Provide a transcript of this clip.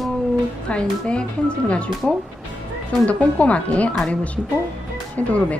타입의 펜슬을 가지고 조금 더 꼼꼼하게 아래 보시고 섀도우로.